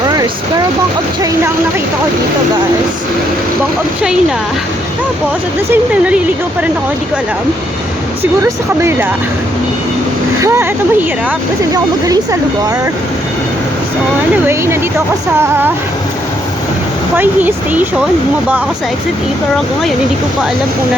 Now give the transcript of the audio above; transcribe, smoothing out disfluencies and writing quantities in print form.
Pero Bank of China ang nakita ko dito, guys. Bank of China. Tapos, at the same time, naliligaw pa rin ako. Hindi ko alam. Siguro sa kabila. Ha, ito mahirap kasi hindi ako magaling sa lugar. So, anyway, nandito ako sa Kwai Hing Station. Bumaba ako sa exit 8 pero hanggang ngayon, hindi ko pa alam kung